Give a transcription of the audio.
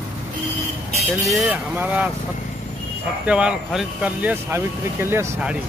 चलिए हमारा सत्यवान खरीद कर लिए सावित्री के लिए साड़ी।